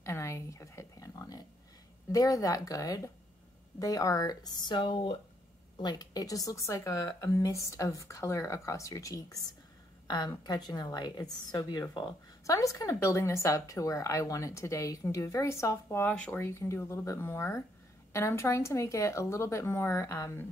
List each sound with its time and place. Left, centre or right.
0.0 s a sound: left
2.1 s speech: left
5.8 s a woman's voice: left
10.0 s a woman's voice: left
16.0 s a woman's voice: left